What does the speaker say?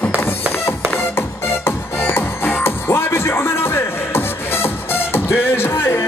Vay bizi Ömer abi. Tüjaye.